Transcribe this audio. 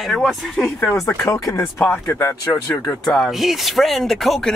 It wasn't Heath, it was the Coke in his pocket that showed you a good time. Heath's friend, the Coke in